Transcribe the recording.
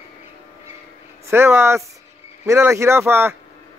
Sebas, mira la jirafa.